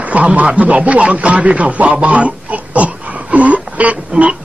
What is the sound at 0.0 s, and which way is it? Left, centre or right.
A man's voice, right.